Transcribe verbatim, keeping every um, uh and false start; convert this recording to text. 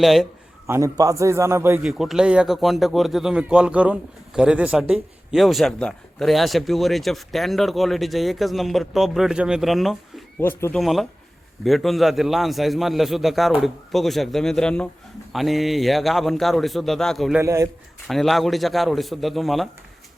आहेत आणि पाचही जणांपैकी कुठल्याही एका कॉन्टॅक्टवरती तुम्ही कॉल करून खरेदीसाठी येऊ शकता. तर ह्या अशा प्युअर याच्या स्टँडर्ड क्वालिटीच्या एकच नंबर टॉप ब्रेडच्या मित्रांनो वस्तू तुम्हाला भेटून जातील. लहान साईजमधल्या सुद्धा कारवडी बघू शकता मित्रांनो आणि ह्या गाभण कारवडीसुद्धा दाखवलेल्या आहेत आणि लागवडीच्या कारवडीसुद्धा तुम्हाला.